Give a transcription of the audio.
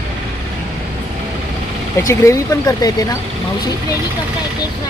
त्याची ग्रेव्ही पण करता येते ना मावशी? ग्रेव्ही करता येते.